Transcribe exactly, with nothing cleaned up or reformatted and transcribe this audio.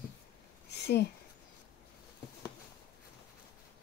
See.